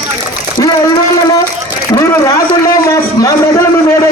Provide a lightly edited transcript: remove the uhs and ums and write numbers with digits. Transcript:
ఈ 5 ఏళ్లలో మీరు రాకుండా మా ప్రజలు మీ.